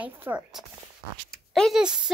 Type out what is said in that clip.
Fort. It is.